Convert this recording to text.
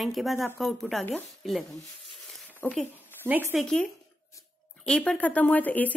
9 के बाद आपका आउटपुट आ गया 11। ओके, नेक्स्ट देखिए, ए पर खत्म हुआ है तो ए से।